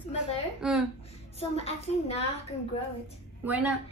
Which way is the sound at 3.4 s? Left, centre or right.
Centre.